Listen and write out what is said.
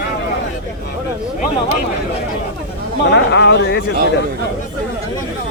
அவர் ACS போயிட்டார்.